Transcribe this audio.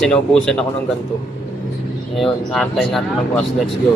Naubusan ako ng ganito. Ngayon, aantay natin magbukas. Let's go.